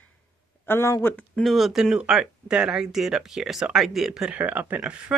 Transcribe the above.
Along with the new art that I did up here. So I did put her up in a frame.